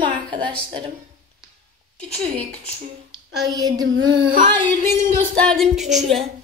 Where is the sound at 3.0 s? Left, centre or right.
Centre.